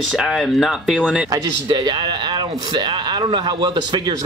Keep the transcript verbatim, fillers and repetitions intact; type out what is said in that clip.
I am not feeling it. I just, I, I don't, I don't know how well this figure is